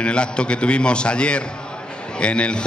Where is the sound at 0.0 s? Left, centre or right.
Left.